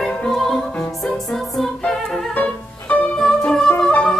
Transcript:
Senza saper, non trovo.